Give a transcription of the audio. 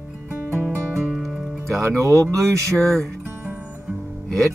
Got an old blue shirt, it